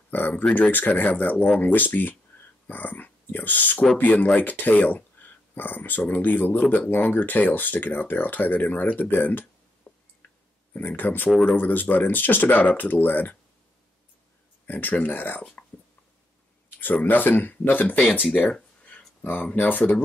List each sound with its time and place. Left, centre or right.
0.1 s speech: left
14.7 s speech: left
16.8 s speech: left
18.5 s a sound: centre
19.2 s speech: left